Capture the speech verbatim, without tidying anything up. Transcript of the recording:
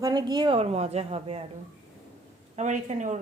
ওখানে গিয়েও আবার মজা হবে আরও। আবার এখানে ওর।